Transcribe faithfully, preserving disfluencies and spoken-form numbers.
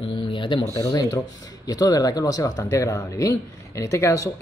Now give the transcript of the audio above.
Unidades de morteros dentro, y esto de verdad que lo hace bastante agradable. Bien, en este caso.